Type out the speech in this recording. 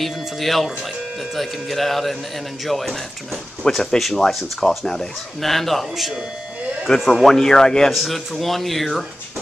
Even for the elderly, that they can get out and enjoy an afternoon. What's a fishing license cost nowadays? $9. Good for 1 year, I guess? Good for 1 year.